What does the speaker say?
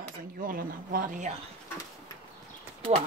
Yoluna var ya. Dua.